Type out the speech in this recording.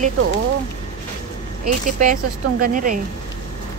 Ito, oh. 80 pesos tong ganire.